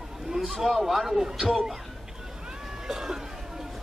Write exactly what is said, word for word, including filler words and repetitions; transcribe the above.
Musi wa one October.